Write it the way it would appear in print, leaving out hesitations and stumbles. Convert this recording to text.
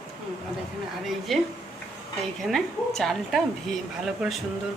আর এখানে আর এই যে এইখানে চালটা ভালো করে সুন্দর।